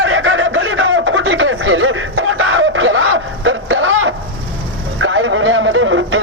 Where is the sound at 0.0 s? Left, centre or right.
Right.